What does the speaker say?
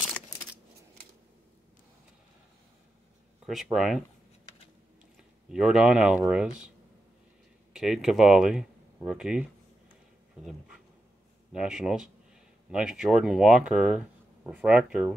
Kris Bryant, Yordan Alvarez, Cade Cavalli, rookie for the Nationals. Nice Jordan Walker refractor.